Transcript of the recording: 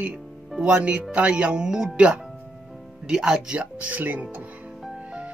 Wanita yang mudah diajak selingkuh.